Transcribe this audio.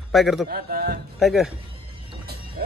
काय करतो? काय कर?